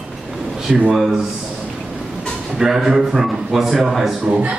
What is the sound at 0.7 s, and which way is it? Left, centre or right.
Speech, centre.